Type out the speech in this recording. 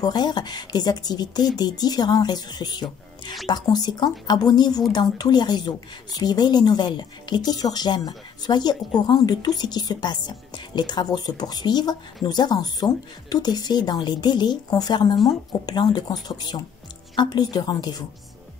Des activités des différents réseaux sociaux. Par conséquent, abonnez-vous dans tous les réseaux, suivez les nouvelles, cliquez sur j'aime, soyez au courant de tout ce qui se passe. Les travaux se poursuivent, nous avançons, tout est fait dans les délais conformément au plan de construction. À plus de rendez-vous.